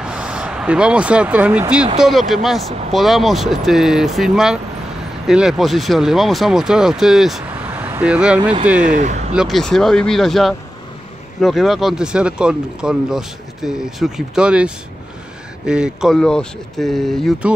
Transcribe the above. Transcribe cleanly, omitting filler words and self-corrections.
Vamos a transmitir todo lo que más podamos filmar en la exposición. Les vamos a mostrar a ustedes realmente lo que se va a vivir allá, lo que va a acontecer con los suscriptores, con los youtubers.